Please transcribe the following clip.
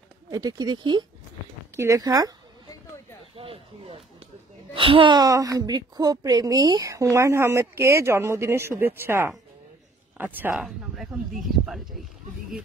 এটা কি দেখি কি লেখা? হ্যাঁ, বৃক্ষপ্রেমী হুমায়ুন আহমেদকে জন্মদিনের শুভেচ্ছা। আচ্ছা, আমরা এখন দিঘির পাড়ে যাই। দিঘির।